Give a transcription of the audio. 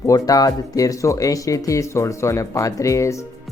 Botad 1380થી 1635.